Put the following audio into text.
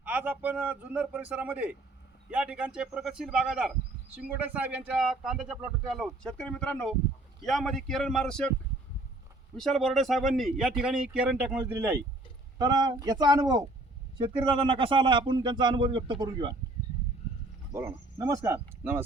आज आपण जुन्नर परिसरामध्ये या ठिकाणचे प्रगतशील बागायतदार शिंगोटे साहेब यांच्या कांद्याच्या प्लॉटवरती आलो आहोत. शेतकरी मित्रांनो, यामध्ये केरन मार्गदर्शक विशाल बोर्डे साहेबांनी या ठिकाणी केरन टेक्नॉलॉजी दिलेली आहे. तर याचा अनुभव शेतकरी दादांना कसा आला, आपण त्यांचा अनुभव व्यक्त करून घेऊया. बोला ना. नमस्कार. नमस्कार.